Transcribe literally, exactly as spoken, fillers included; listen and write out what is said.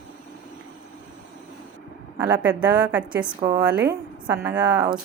అలా పెద్దగా కట్ చేసుకోవాలి, సన్నగా అవసరం.